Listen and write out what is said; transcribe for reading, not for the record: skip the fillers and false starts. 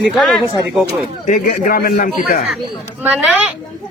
এই গ্রামের নাম কিতা? মানে।